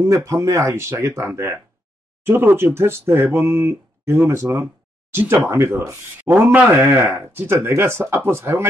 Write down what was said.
국내 판매하기 시작했다는데, 저도 지금 테스트 해본 경험에서는 진짜 마음에 들어요. 오랜만에 진짜 내가 앞으로 사용할